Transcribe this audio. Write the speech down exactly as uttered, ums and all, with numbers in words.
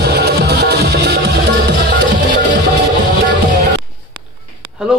Hello.